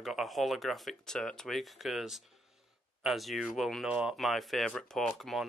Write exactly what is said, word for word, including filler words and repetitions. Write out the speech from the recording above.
I got a holographic Turtwig because, as you will know, my favourite Pokemon.